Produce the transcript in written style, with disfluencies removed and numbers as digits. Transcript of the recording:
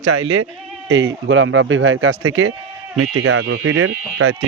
চাইলে এই গোলাম রাব্বি ভাইয়ের কাছ থেকে মৃত্তিকা আগ্রোফিডের প্রায়